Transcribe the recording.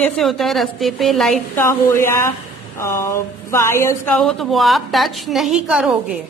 जैसे होता है रास्ते पे लाइट का हो या वायर्स का हो, तो वो आप टच नहीं करोगे।